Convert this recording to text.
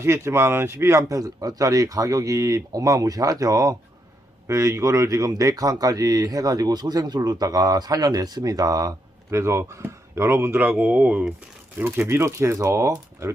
아시겠지만은 12A짜리 가격이 어마무시하죠. 이거를 지금 4칸까지 해가지고 소생술로다가 살려냈습니다. 그래서 여러분들하고 이렇게 밀워키에서.